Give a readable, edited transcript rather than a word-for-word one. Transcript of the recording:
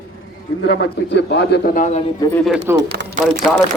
ఇందిరమ్మ ఇచ్చే బాధ్యత నాదని తెలియజేస్తూ మరి చాలా.